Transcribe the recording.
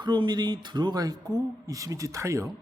크롬이 들어가 있고 20인치 타이어.